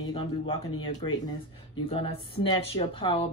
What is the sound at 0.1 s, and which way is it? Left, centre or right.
Speech, left.